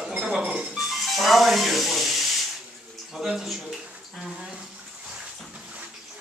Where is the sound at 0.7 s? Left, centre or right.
Centre.